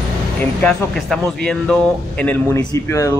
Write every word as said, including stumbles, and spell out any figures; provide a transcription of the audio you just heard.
El caso que estamos viendo en el municipio de